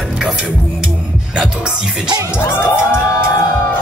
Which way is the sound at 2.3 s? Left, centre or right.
Left.